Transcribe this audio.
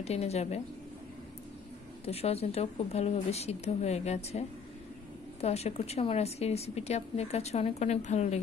টেনে যাবে। তো সজনেটাও খুব ভালোভাবে সিদ্ধ হয়ে গেছে। তো আশা করছি আমার আজকের রেসিপিটি আপনাদের কাছে অনেক অনেক ভালো লেগেছে।